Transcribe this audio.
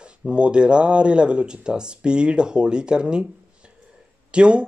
Moderare la velocità, speed ہولی کرنی۔ کیوں؟